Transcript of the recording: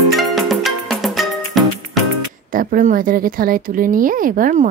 তারপরে ময়দাটাকে থালায় তুলে নিয়ে এবার।